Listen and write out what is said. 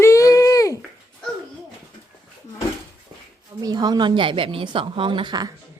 นี่ มีห้องนอนใหญ่แบบนี้สองห้องนะคะ